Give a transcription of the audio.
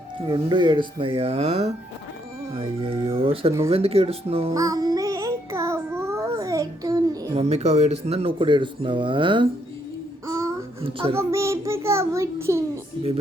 రెండు ఏడుస్తున్నాయా? అయ్యయ్యో, సరే నువ్వెందుకు ఏడుస్తున్నావు? మమ్మీ కవ్వు పెడుతుంది. మమ్మీ కావు ఏడుస్తుందా, నువ్వు కూడా ఏడుస్తున్నావా? ఒక బేబీ కవ్వు వచ్చింది. బేబీ.